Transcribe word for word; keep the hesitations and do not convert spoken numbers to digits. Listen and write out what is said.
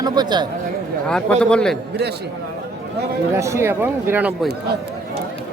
নব্বই চাই। আর কত বললেন? বিরাশি। বিরাশি এবং বিরানব্বই।